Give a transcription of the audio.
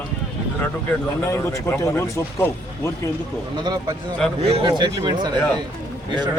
ఇద్దరు అడ్వకేట్లు. నువ్వు అన్యాయం వచ్చి కొట్టే రూల్స్ ఒప్పుకోవు. ఊరికే ఎందుకు? 218 సెటిల్మెంట్ సార్ అది.